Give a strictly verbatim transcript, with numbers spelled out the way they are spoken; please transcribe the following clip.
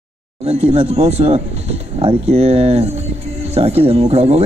En time etterpå, så er ikke, så er ikke det noe å klage over.